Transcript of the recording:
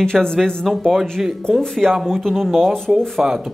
Gente às vezes não pode confiar muito no nosso olfato.